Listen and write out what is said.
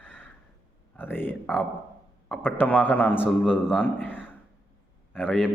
அதை அப்பட்டமாக நான் சொல்வது தான். நிறைய.